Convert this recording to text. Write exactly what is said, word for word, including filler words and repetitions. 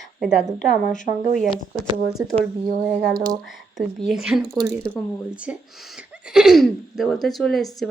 ওই দাদুটা আমার সঙ্গেও ইয়ার্কি করছে, বলছে তোর বিয়ে হয়ে গেল, তুই বিয়ে কেন করলি, এরকম বলছে। বলতে বলতে চলে এসছে।